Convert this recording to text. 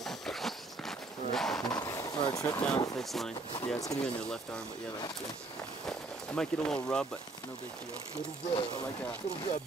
For our trip down the fixed line. Yeah, it's gonna be on your left arm, but yeah, that's good. I might get a little rub, but no big deal. Little rub. But like a little rub.